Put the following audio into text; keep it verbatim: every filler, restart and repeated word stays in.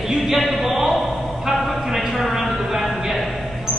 If you get the ball, how quick can I turn around to go back and get it?